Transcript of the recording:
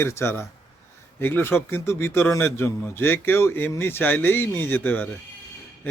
চারা, এগুলো সব কিন্তু বিতরণের জন্য, যে কেউ এমনি চাইলেই নিয়ে যেতে পারে।